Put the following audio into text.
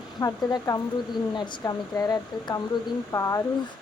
அடுத்ததாக கம்ருதீன் நடிச்சு காமிக்கிறாரு. அடுத்தது கம்ருதீன் பாரு.